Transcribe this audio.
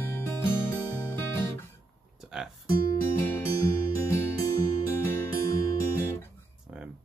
to F.